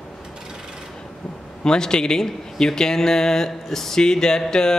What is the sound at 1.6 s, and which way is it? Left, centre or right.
A man's voice, centre.